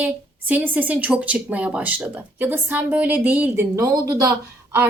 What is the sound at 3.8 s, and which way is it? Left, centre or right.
Speech, right.